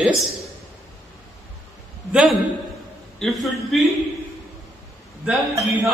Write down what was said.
Then it should be, then we have.